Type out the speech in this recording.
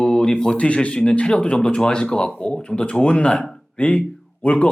버티실 수 있는 체력도 좀 더 좋아질 것 같고 좀 더 좋은 날이 올 것.